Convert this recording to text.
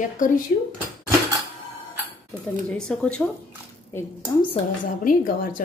Check કરીશું. તો તમે જોઈ શકો છો, એકદમ સરસ આપણી ગવાર.